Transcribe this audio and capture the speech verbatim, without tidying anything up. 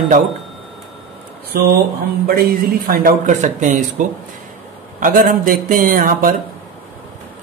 Out. सो हम बड़े easily find out कर सकते हैं इसको। अगर हम देखते हैं यहाँ पर।